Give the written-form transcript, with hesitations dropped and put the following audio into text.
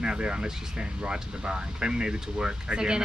Out there unless you stand right to the bar. And Clem needed to work again.